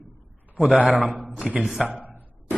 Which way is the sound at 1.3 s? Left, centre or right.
Right.